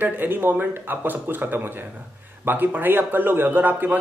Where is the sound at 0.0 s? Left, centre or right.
Right.